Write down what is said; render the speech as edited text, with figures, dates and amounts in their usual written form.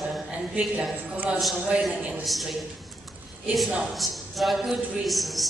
And bigger commercial whaling industry? If not, there are good reasons.